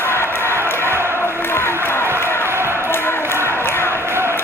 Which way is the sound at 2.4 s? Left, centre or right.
Right.